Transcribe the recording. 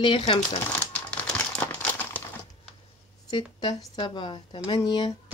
ليا 5 6 7 8.